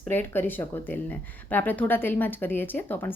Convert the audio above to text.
Spread કરી શકો તેલને, પણ આપણે થોડા તેલમાં જ કરીએ છીએ તો પણ.